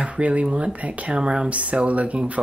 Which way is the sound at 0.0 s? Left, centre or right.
Right.